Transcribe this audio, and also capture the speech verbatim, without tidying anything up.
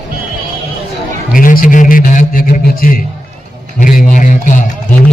మీనాక్షి గారిని డయాస్ దగ్గరకు వచ్చి మరి వారి యొక్క బహు.